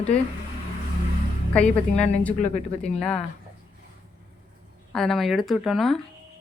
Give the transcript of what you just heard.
கையை பார்த்திங்களா, நெஞ்சுக்குள்ளே போய்ட்டு பார்த்திங்களா, அதை நம்ம எடுத்து விட்டோன்னா.